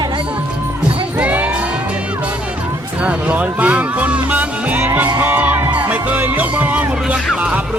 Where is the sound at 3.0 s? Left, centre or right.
Right.